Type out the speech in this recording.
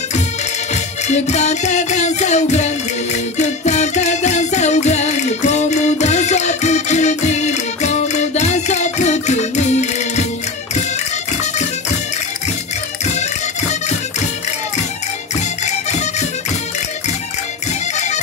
Que canta, dança o grande, que canta, dança o grande, como dança o pequenino, como dança o pequenino.